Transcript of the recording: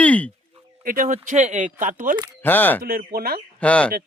এটা হচ্ছে কাতল, হ্যাঁ, কাতলের পোনা। হ্যাঁ। এটা।